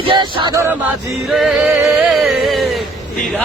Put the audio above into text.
যে সাগর মাঝি রে।